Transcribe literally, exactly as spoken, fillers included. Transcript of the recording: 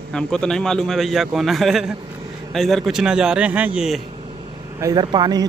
हमको तो नहीं मालूम है भैया कौन है। इधर कुछ नज़ारे हैं ये, इधर पानी ही।